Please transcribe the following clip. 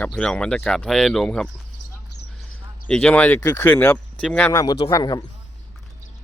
ครับพี่น้องบรรยากาศไทยโดมครับ อีกจังหน่อยจะคึกคืนครับทีมงานมาหมดทุกขั้นครับ